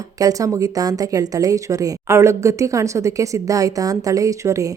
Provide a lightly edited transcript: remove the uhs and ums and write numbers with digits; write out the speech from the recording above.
ಕೆಲಸ ಮುಗೀತಾ ಅಂತ ಕೇಳ್ತಾಳೆ ಈಶ್ವರಿ. ಅವಳ ಗತಿ ಕಾಣಿಸೋದಕ್ಕೆ ಸಿದ್ಧ ಆಯ್ತಾ ಅಂತಾಳೆ ಈಶ್ವರಿ.